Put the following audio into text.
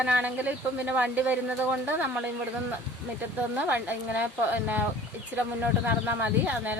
ആണെങ്കിൽ ഇപ്പം പിന്നെ വണ്ടി വരുന്നത് കൊണ്ട് നമ്മൾ ഇവിടുന്ന് മുറ്റത്തുനിന്ന് ഇങ്ങനെ പിന്നെ ഇച്ചിരി മുന്നോട്ട് നടന്നാൽ മതി. അന്നേരം.